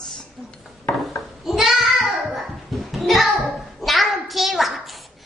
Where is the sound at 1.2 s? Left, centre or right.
Centre.